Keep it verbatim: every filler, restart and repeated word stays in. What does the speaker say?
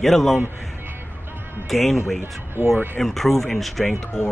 Yet alone gain weight or improve in strength or